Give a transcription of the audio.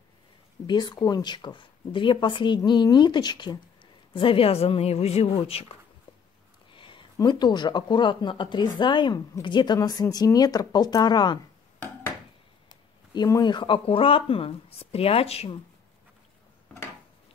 Без кончиков. Две последние ниточки, завязанные в узелочек, мы тоже аккуратно отрезаем где-то на сантиметр-полтора. И мы их аккуратно спрячем.